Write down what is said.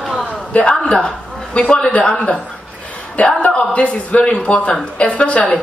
The under, we call it the under. The under of this is very important, especially.